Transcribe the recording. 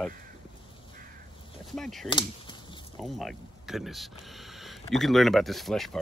That's my tree. Oh my goodness. You can learn about this flesh part.